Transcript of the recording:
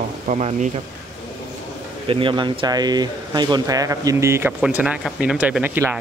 ประมาณนี้ครับ เป็นกำลังใจให้คนแพ้ครับยินดีกับคนชนะครับมีน้ำใจเป็นนักกีฬา